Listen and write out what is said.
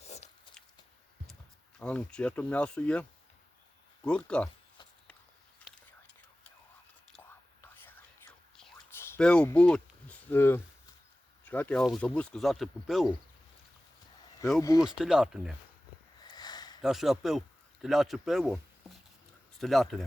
А ну, чиє то м'ясо є? Курка. Пиво було. Чекайте, я вам забув сказати по пиву. Пиво було з телятини. Те, що я пив теляче пиво з телятини.